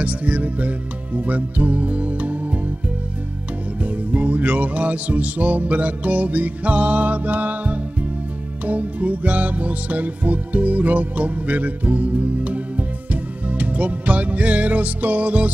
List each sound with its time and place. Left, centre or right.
0.0 s speech: right
3.8 s music: right